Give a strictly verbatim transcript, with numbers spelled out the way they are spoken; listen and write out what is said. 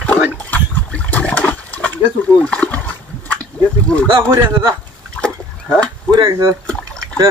গেছো কই? গেছে কই? দা ঘুরে আছে দা। হ্যাঁ, ঘুরে গেছে।